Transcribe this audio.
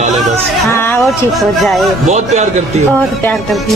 बस। हाँ, वो ठीक हो जाए। बहुत प्यार करती है। बहुत प्यार करती।